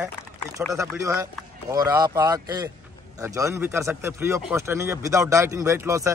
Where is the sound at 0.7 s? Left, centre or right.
Centre.